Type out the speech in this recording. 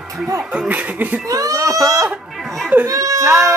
Come back. Ciao.